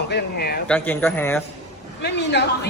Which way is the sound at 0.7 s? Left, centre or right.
Centre.